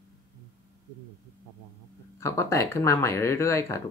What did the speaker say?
เขาก็แตกขึ้นมาใหม่เรื่อยๆค่ะทุก